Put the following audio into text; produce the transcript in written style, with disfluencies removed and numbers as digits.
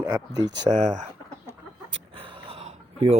Update sa yung